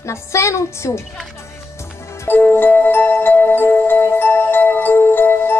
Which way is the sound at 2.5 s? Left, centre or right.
Left.